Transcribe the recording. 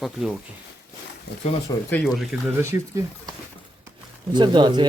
Шпакльовки. Це на що? Це йожики для зачистки. Ну це да, це.